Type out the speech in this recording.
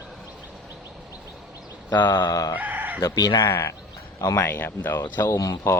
ก็ เดี๋ยวปีหน้าเอาใหม่ครับ เดี๋ยวชะอมพอ